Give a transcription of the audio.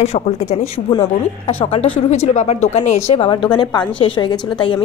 সকলকে জানাই শুভ নবমী। আর সকালটা শুরু হয়েছিল বাবার দোকানে এসে, বাবার দোকানে পান শেষ হয়ে গেছিলো, তাই আমি